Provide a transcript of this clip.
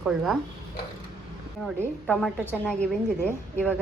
ಕೊಳ್ಳುವ. ನೋಡಿ, ಟೊಮೆಟೊ ಚೆನ್ನಾಗಿ ಬೆಂದಿದೆ. ಇವಾಗ.